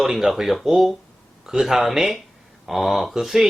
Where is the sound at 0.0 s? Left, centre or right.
Centre.